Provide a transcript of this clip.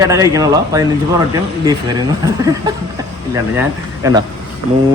കഴിക്കണുള്ളൂ. 15 പൊറോട്ടയും ബീഫ് കറിയും ഇല്ലാണ്ട് ഞാൻ കണ്ടോ.